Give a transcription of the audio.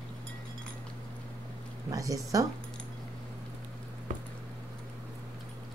맛있어?